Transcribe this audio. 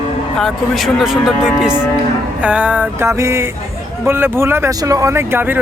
খুবই সুন্দর সুন্দর দুই পিস গাভী বললে ভুল হবে, আসলে অনেক গাভী।